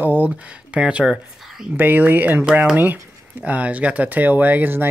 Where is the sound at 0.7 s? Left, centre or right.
Centre.